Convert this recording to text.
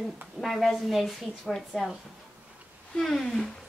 My resume speaks for itself.